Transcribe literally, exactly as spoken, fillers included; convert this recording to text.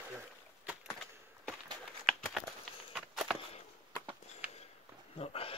No.